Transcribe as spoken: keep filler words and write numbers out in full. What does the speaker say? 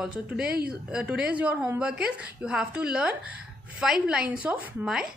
Also today, uh, today's your homework is you have to learn five lines of my.